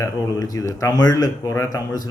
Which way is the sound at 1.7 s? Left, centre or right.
Left.